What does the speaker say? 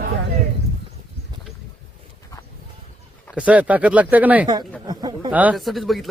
कसं आहे, ताकद लागते का नाही? हा? त्यासाठीच बघितलं.